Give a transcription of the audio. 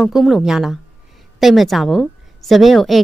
ကူးမလို့များလား။တိတ်မကြဘူး။စပယ်ကိုအဲ